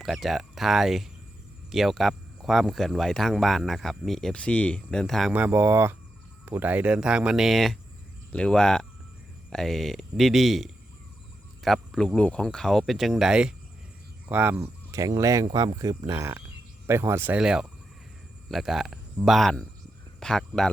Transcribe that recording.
ก็จะถ่ายเกี่ยวกับความเคลื่อนไหวทางบ้านนะครับ มี FC เดินทางมาบอ ผู้ใดเดินทางมาแน่ หรือว่า ไอ้ดีดี กับลูกๆของเขาเป็นจังได ความแข็งแรงความคืบหน้าไปฮอดไสแล้ว แล้วก็บ้าน พักด้าน